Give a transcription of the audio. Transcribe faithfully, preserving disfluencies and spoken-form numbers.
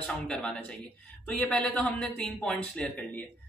करवाना चाहिए। तो ये पहले तो हमने तीन पॉइंट्स क्लियर कर लिए।